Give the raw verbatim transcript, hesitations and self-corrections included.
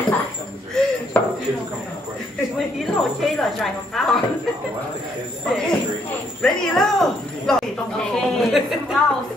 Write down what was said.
Ready love. Okay.